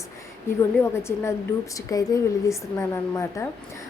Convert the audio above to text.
ఇదిగోండి ఒక చిన్న డూప్ స్టిక్ అయితే వెలిగిస్తున్నాను అనమాట.